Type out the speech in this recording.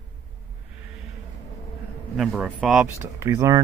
Number of fobs to be learned.